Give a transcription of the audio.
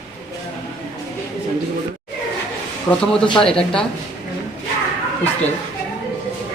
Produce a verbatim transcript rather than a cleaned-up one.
প্রথমত স্যার, এটা একটা হোস্টেল।